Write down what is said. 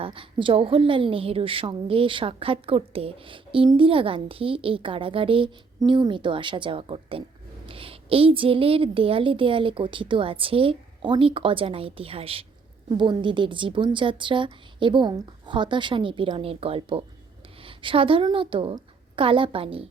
জওহরলাল নেহেরুর সঙ্গে সাক্ষাৎ করতে ইন্দিরা গান্ধী এই কারাগারে নিয়মিত আসা যাওয়া করতেন। এই জেলের দেয়ালে দেয়ালে কথিত আছে অনেক অজানা ইতিহাস, বন্দীদের জীবনযাত্রা এবং হতাশা নিপীড়নের গল্প। সাধারণত কালাপানি।